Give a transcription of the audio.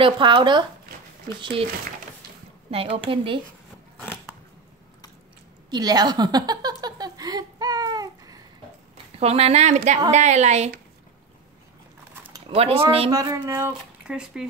The powder with cheese ไหน open ดิ กินแล้ว ของนาน่าได้อะไร What is name? Buttermilk crispy.